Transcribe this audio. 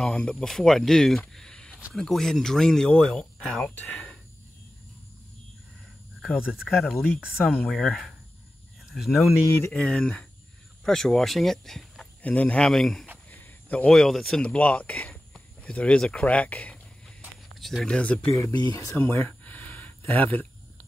On, but before I do, I'm going to go ahead and drain the oil out because it's got a leak somewhere. There's no need in pressure washing it and then having the oil that's in the block, if there is a crack, which there does appear to be somewhere, to have it